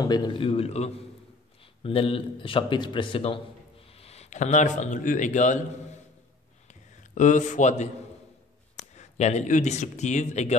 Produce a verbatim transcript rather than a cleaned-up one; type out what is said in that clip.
بين ال U وال E من ال chapitre précédent. إحنا بنعرف انه ال U égale E fois D، يعني ال U disruptive égale.